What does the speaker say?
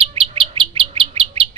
(no speech)